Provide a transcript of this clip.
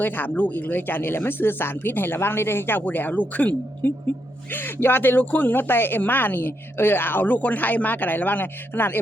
ยถามลูกอีกเลยจ้ะ นี่แหละมันสื่อสารผิด ให้ระวังได้เด้อเจ้าผู้ใดเอาลูกครึ่ง อย่าว่าแต่ลูกครึ่งเนาะ แต่เอมม่านี่ เอาลูกคนไทยมาก็ได้ ระวังนะ ขนาดเอ